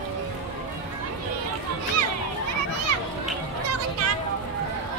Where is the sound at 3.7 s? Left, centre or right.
Right.